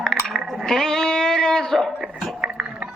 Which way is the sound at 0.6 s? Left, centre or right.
Centre.